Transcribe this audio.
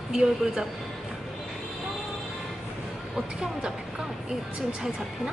네 얼굴 잡혔다. 어떻게 하면 잡힐까? 이게 지금 잘 잡히나?